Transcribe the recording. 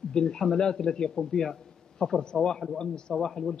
بالحملات التي يقوم بها خفر السواحل وأمن السواحل.